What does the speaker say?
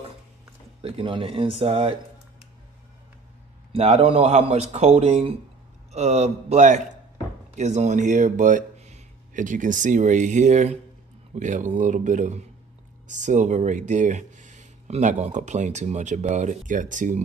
Looking on the inside. Now, I don't know how much coating of black is on here, but as you can see right here, we have a little bit of silver right there. I'm not going to complain too much about it. Got two.